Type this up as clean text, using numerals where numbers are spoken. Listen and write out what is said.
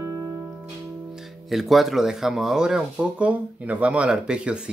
El 4 lo dejamos ahora un poco y nos vamos al arpegio 5.